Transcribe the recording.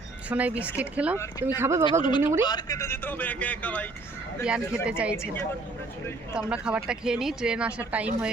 Sonai biscuit খেলো, তুমি খাবে বাবা ঘুগনি মুড়ি? ইয়ান খেতে চাইছে না, তো আমরা খাবারটা খেয়ে নিই, ট্রেন আসার টাইম হয়ে।